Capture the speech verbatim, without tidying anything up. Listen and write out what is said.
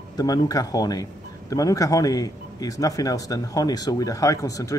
The Manuka honey. The Manuka honey is nothing else than honey, so with a high concentration.